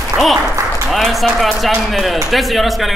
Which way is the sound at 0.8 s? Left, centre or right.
Centre.